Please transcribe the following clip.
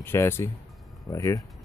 Chassis right here.